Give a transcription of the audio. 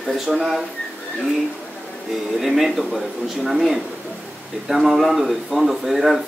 Personal y elementos para el funcionamiento. Estamos hablando del Fondo Federal.